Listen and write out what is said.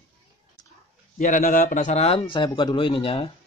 Biar Anda nggak penasaran, saya buka dulu ininya.